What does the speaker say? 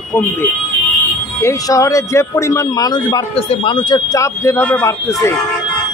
কমবে। এই শহরে যে পরিমাণ মানুষ বাড়তেছে, মানুষের চাপ যেভাবে বাড়তেছে,